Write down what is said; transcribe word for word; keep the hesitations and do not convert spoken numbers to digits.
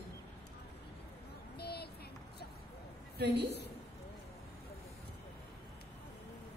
Ready?